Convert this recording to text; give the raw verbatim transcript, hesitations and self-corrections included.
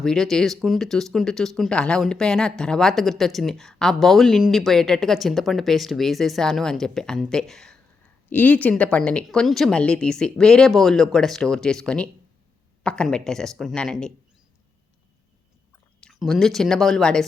Video చేసుకుంటూ చూసుకుంటూ చూసుకుంటూ అలా ఉండిపోయానా, తర్వాత గుర్తొచ్చింది ఆ బౌల్ నిండిపోయేటట్టుగా చింతపండు పేస్ట్ వేసేసాను అని చెప్పి. అంతే, ఈ చింతపండుని కొంచెం మళ్ళీ తీసి వేరే బౌల్లో కూడా స్టోర్ చేసుకొని పక్కన పెట్టేసేసుకుంటున్నానండి. ముందు చిన్న బౌల్ వాడేసి.